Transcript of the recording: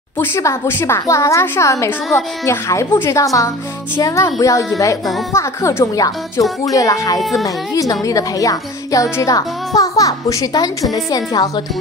不是吧，不是吧，哗啦啦少儿美术课你还不知道吗？千万不要以为文化课重要，就忽略了孩子美育能力的培养。要知道，画画不是单纯的线条和图。